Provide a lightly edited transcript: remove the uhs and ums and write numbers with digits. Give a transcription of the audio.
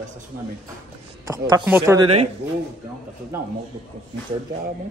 Estacionamento. Tá com o motor dele aí? Gol, não, tá tudo. Não, o motor tá.